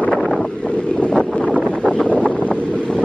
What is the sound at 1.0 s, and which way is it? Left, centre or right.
Wind noise, left.